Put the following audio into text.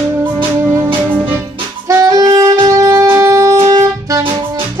(no speech)